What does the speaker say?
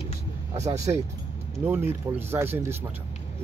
As I said, no need politicizing this matter.